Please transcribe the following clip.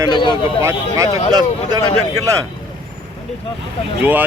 લગભગ પાંચ પાંચ ગ્લાસ પીધા ને બેન, કેટલા? જો આ.